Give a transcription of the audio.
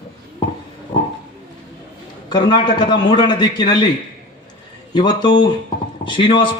ಕರ್ನಾಟಕದ ಮೂಡಣ ದಿಕ್ಕಿನಲ್ಲಿ ಇವತ್ತು ಶ್ರೀನಿವಾಸ.